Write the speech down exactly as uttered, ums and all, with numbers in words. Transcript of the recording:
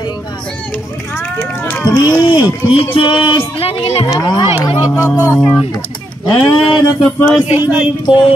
Three, pitchers down. And at the first inning, four.